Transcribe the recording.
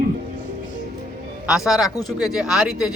આશા રાખું છું કે જે આ રીતે.